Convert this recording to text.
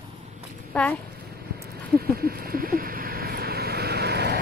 ไป